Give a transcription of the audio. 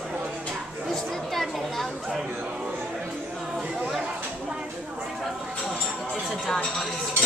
You slipped on the lounger. It's a dot on the